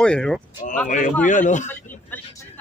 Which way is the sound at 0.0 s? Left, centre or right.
Centre.